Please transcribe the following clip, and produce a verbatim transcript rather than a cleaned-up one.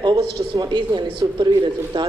Ovo što smo iznijeli su prvi rezultati.